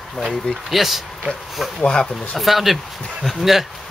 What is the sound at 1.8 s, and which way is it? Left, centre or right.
Speech, left.